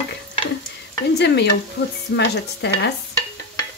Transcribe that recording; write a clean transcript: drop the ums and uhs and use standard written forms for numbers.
Będziemy ją podsmażać teraz.